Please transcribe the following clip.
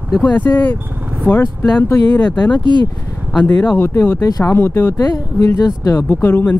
देखो ऐसे first plan तो यही रहता है ना कि अंधेरा होते होते, शाम होते होते we'll just book a room and